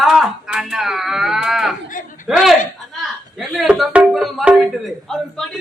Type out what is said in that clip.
அண்ணா. டேய், என்ன என் தம்பி குரல் மாறிவிட்டது? அவர்கள்.